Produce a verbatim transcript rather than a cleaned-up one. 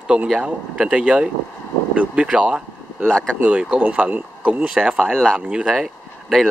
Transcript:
Tôn giáo trên thế giới được biết rõ là các người có bổn phận cũng sẽ phải làm như thế. Đây.